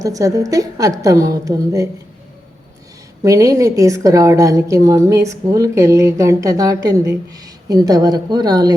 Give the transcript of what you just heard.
చదివితే అర్థమవుతుంది. మినీని తీసుకురావడానికి మమ్మీ స్కూల్కి వెళ్ళి గంట దాటింది, ఇంతవరకు రాలేదు.